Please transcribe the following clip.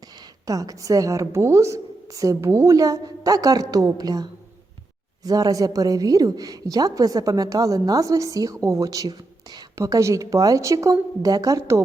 Так, це гарбуз, цибуля та картопля. Зараз я перевірю, як ви запам'ятали назви всіх овочів. Покажіть пальчиком, де картопля.